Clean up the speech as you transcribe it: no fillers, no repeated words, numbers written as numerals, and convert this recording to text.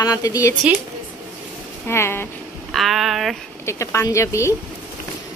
বানাতে দিয়েছি। হ্যাঁ, আর এটা একটা পাঞ্জাবি।